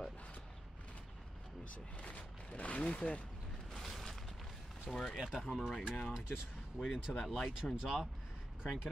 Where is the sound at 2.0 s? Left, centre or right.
Left.